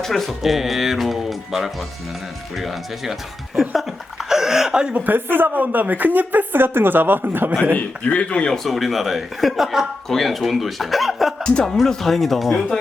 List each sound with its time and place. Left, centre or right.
0.0 s speech: centre
3.8 s a sound: centre
4.9 s a woman's voice: right
7.8 s a man's voice: left
8.4 s speech: centre
11.4 s speech: centre